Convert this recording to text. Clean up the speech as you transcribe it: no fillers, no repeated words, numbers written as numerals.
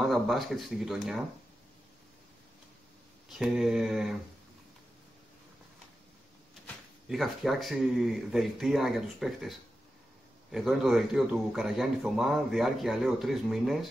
Ομάδα μπάσκετ στην γειτονιά και είχα φτιάξει δελτία για τους παίχτες. Εδώ είναι το δελτίο του Καραγιάννη Θωμά, διάρκεια λέω 3 μήνες.